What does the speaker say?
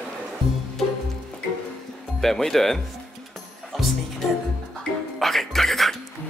Ben, what are you doing? I'm sneaking in. Okay, go, go, go.